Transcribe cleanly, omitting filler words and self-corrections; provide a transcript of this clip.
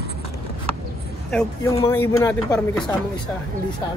Eh, yung mga ibon natin para may kasamang isa, hindi sa